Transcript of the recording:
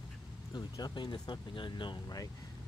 Ooh, jumping into something unknown, right?